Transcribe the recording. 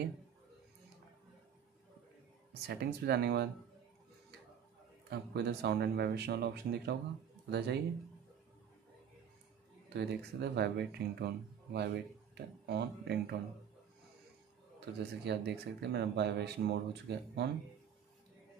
Settings पे जाने के बाद आपको इधर sound and vibration वाला ऑप्शन दिख रहा होगा, उधर जाइए। तो ये देख सकते हैं vibrate ringtone, vibrate on ringtone. तो जैसे कि आप देख सकते हैं मेरा वाइब्रेशन मोड हो चुका है ऑन।